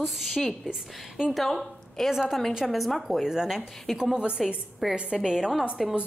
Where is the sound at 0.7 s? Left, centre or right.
Right.